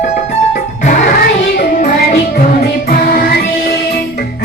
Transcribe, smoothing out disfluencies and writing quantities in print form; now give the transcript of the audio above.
தாயின் மணிக்கொடி பாரே.